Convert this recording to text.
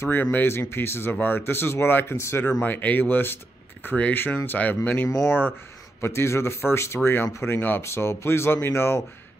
Three amazing pieces of art. This is what I consider my A-list creations. I have many more, but these are the first three I'm putting up. So please let me know.